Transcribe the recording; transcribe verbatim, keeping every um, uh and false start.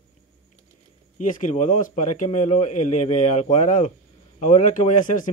Y escribo dos para que me lo eleve al cuadrado. Ahora lo que voy a hacer